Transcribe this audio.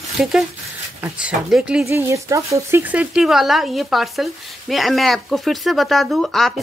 ठीक है। अच्छा देख लीजिए ये स्टॉक। तो 680 वाला ये पार्सल मैं आपको फिर से बता दूं, आप।